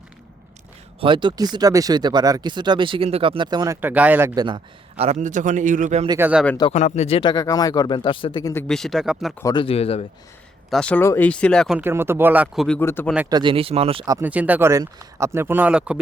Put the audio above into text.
হয়তো কিছুটা বেশি হইতে পারে, আর কিছুটা বেশি কিন্তু আপনার তেমন একটা গায়ে লাগবে না। আর আপনি যখন ইউরোপ আমেরিকা যাবেন তখন আপনি যে টাকা কামাই করবেন তার সাথে কিন্তু বেশি টাকা আপনার খরচ হয়ে যাবে। তা আসলেও এই ছিল এখনকার মতো বলা খুবই গুরুত্বপূর্ণ একটা জিনিস। মানুষ আপনি চিন্তা করেন, আপনি 15 লক্ষ।